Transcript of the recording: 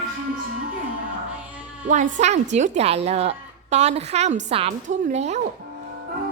晚上9点了 ตอนค่ำ3 ทุ่มแล้ว。